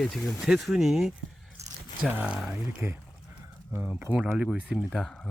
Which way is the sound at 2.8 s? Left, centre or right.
Right.